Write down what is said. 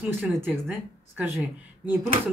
Осмысленный текст, да? Скажи. Не просто.